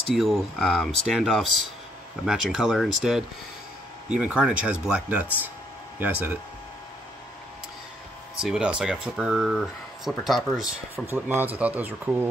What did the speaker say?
Steel standoffs, a matching color instead. Even Carnage has black nuts. Yeah, I said it. Let's see what else. I got flipper toppers from Flipmodz. I thought those were cool.